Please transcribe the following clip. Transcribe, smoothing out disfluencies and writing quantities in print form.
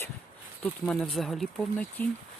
Тут в мене взагалі повна тінь.